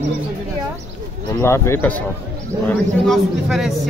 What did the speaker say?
Vamos lá ver, pessoal. Aqui o nosso diferencial.